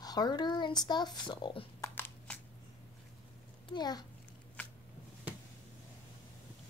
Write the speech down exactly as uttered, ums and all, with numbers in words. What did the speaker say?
Harder and stuff, so yeah.